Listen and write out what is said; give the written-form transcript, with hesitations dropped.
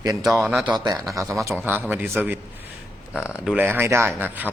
เปลี่ยนจอหน้าจอแตกนะครับ สามารถส่งทางสมาธิเซอร์วิส ดูแลให้ได้นะครับ